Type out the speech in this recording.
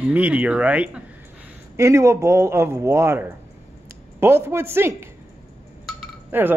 Meteorite into a bowl of water. Both would sink. There's